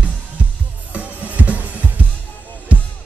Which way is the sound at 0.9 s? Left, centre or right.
Right.